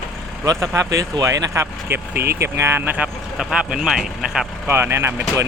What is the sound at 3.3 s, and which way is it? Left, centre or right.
Speech, centre.